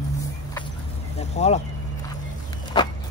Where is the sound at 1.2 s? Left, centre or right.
Centre.